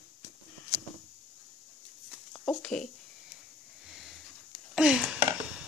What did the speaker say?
Okay.